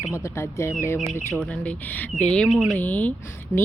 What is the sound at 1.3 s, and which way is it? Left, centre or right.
A woman's voice, left.